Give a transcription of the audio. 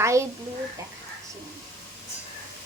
Sky blue দেখাচ্ছি।